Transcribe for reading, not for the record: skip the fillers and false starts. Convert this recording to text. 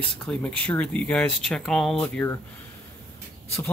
Basically, make sure that you guys check all of your supplies.